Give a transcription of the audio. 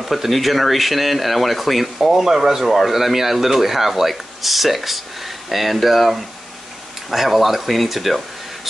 Put the new generation in, and I want to clean all my reservoirs, and I mean I literally have like 6, and I have a lot of cleaning to do.